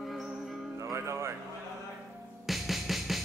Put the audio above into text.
Давай, давай.